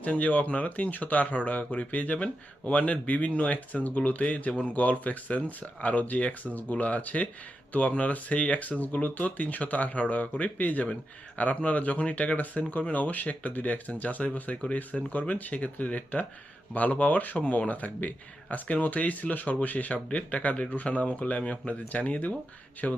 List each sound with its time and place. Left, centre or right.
0.0 s speech: left